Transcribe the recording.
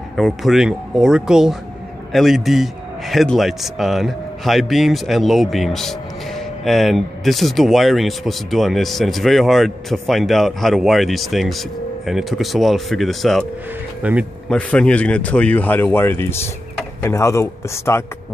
And we're putting Oricle LED headlights on, high beams and low beams. And this is the wiring you're supposed to do on this, and it's very hard to find out how to wire these things, and it took us a while to figure this out. My friend here is going to tell you how to wire these and how the stock